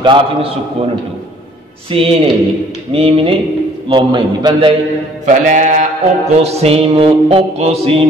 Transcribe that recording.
കാഫിന് സുക്കൂനിട്ടു, scene എഴുതി, മീമിന് ലൊമ്മ എഴുതി. ഇപ്പൊ എന്തായി? ഫലാ ഉഖ്സിമു ഉഖ്സിമു.